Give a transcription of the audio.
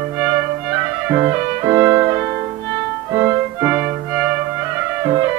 (no speech)